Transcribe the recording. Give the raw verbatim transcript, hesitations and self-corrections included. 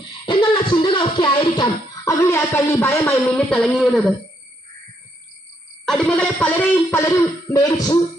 എന്നുള്ള ചിന്തകളൊക്കെ ആയിരിക്കാം അവളുടെ ആ കണ്ണിൽ ഭയമായി മിന്നിത്തിളങ്ങിയിരുന്നത്. അടിമകളെ പലരെയും പലരും മേടിച്ചു.